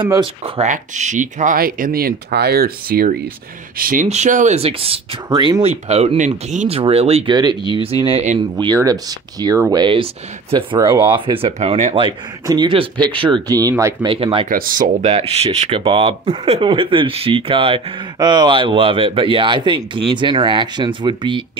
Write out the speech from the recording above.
The most cracked Shikai in the entire series. Shinsho is extremely potent, and Gin's really good at using it in weird, obscure ways to throw off his opponent. Like, can you just picture Gin like making like a Soldat shish kebab with his Shikai? Oh, I love it. But yeah, I think Gin's interactions would be